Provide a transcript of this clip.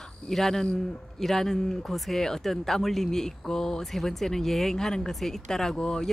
일하는 곳에 어떤 땀 흘림이 있고, 세 번째는 여행하는 것에 있다라고.